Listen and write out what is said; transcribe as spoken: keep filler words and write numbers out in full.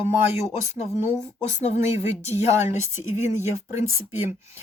Маю основну, основний вид діяльності, і він є, в принципі,